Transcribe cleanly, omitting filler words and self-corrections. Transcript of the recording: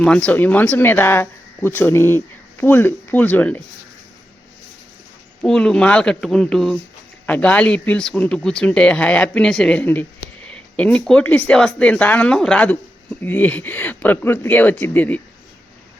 మంచం, ఈ మంచం మీద కూర్చొని పూలు పూలు చూడండి, పూలు మాల కట్టుకుంటూ ఆ గాలి పీల్చుకుంటూ కూర్చుంటే హ్యాపీనెస్ వేరండి. ఎన్ని కోట్లు ఇస్తే వస్తుంది ఇంత ఆనందం? రాదు. ఇది ప్రకృతికే వచ్చింది ఇది.